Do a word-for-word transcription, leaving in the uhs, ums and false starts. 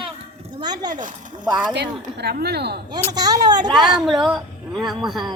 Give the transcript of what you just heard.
నువ్వు మాట్లాడు. బాగా. రమ్మను. ఏమన్నా కావాలా వాడు? రాములు.